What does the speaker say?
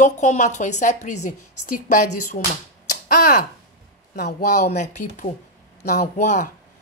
Don come out for inside prison, still kpai this woman. Ah, na wow, my people, na wow.